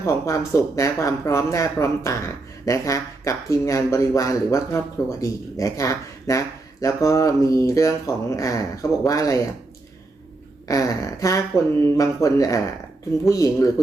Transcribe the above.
ของความสุขนะความพร้อมหน้าพร้อมตานะคะ กับทีมงานบริวารหรือว่าครอบครัวดีนะคะนะแล้วก็มีเรื่องของเขาบอกว่าอะไรอ่ะ ถ้าคนบางคน คุณผู้หญิงหรือคุณ